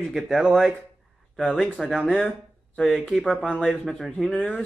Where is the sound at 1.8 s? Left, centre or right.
Centre.